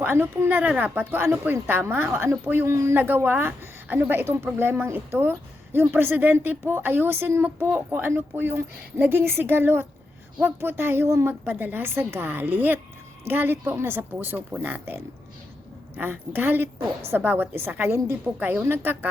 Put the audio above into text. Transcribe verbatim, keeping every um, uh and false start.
Kung ano pong nararapat, kung ano po yung tama, o ano po yung nagawa, ano ba itong problemang ito. Yung presidente po, ayusin mo po kung ano po yung naging sigalot. Huwag po tayo magpadala sa galit. Galit po ang nasa puso po natin. Ah, galit po sa bawat isa. Kaya hindi po kayo nagkaka